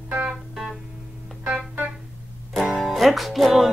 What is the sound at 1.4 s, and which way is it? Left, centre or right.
Music, right.